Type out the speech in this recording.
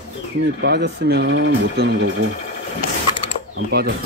힘이 빠졌으면 못 뜨는 거고, 안 빠졌으면.